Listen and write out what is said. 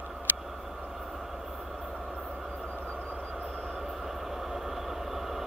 (no speech)